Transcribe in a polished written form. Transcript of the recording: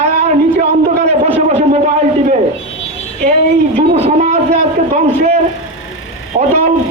নিচে অন্ধকারে বসে বসে মোবাইল দিবে। এই যুব সমাজ আজকে ধ্বংসের অদল।